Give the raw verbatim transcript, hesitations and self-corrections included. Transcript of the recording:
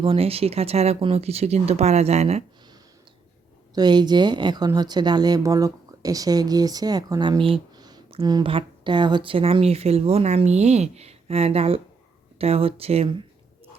জীবনে শেখা ছাড়া কোনো কিছু কিন্তু পারা যায় না। তো এই যে এখন হচ্ছে ডালে বলক এসে গিয়েছে, এখন আমি ভাতটা হচ্ছে নামিয়ে ফেলবো। নামিয়ে ডালটা হচ্ছে।